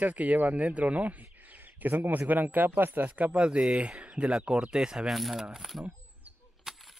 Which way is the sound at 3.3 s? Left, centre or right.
Right.